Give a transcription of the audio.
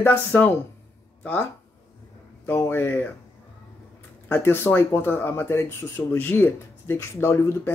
Redação, tá? Então, atenção aí quanto à matéria de sociologia, você tem que estudar o livro do